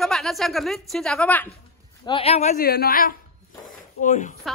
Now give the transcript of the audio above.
Các bạn đã xem clip, xin chào các bạn. Rồi em có gì để nói không? Ôi.